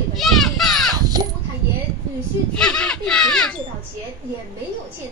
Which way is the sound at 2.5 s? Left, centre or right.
Centre.